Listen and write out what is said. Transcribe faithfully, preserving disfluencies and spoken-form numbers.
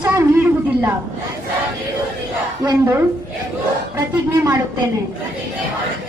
ನೀಡುವುದಿಲ್ಲ ಎಂದು ಪ್ರತಿಜ್ಞೆ ಮಾಡುತ್ತೇನೆ.